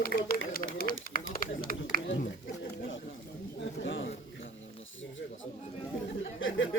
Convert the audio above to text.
Да, у нас.